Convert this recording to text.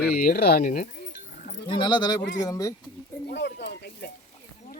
எடுறா நீ. நீ நல்லா தலையை பிடிச்சிக்க தம்பி.